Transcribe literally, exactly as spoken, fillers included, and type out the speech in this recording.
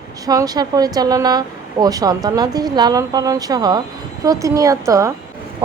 সংসার পরিচালনা ও সন্তানাদি লালন পালন সহ প্রতিনিয়ত।